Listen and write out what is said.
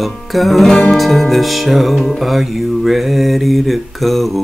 Welcome to the show. Are you ready to go?